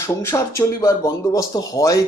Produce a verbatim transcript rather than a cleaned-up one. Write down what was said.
সংসার চলিবার বন্দোবস্ত হয়।